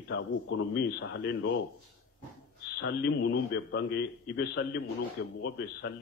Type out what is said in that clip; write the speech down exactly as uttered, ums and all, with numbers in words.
Kitabu kɔnɔ min sahalen don, sali minnu bɛ bange, i bɛ sali minnu kɛ, mɔgɔ bɛ sali.